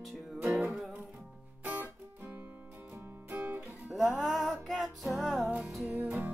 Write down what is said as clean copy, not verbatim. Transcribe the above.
To a room. Lock out to.